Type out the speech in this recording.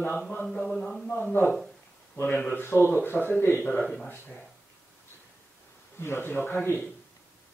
何万ダブ何万ダブお念仏相続させていただきまして、命の限り。